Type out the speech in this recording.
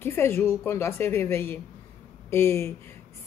Qu'il fait jour qu'on doit se réveiller. Et